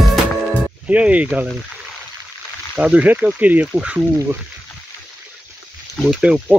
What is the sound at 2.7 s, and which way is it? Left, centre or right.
Speech, centre.